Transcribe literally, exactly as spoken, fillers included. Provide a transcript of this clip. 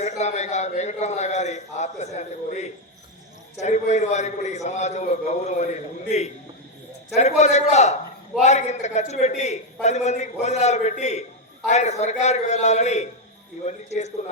వెంకటరామయ్య వెంకటరమణ గారి ఆత్మశాంతి కోరి, చనిపోయిన వారికి కూడా ఈ సమాజంలో గౌరవం అనేది ఉంది. చనిపోతే కూడా వారికి ఇంత ఖర్చు పెట్టి, పది మందికి భోజనాలు పెట్టి, ఆయన స్వర్గానికి వెళ్ళాలని ఇవన్నీ చేస్తున్నారు.